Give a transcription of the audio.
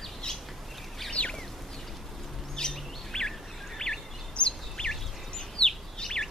(no speech)